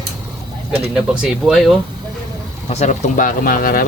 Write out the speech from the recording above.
Galing na bang sibo ay oh. Masarap tong baka mga karabas.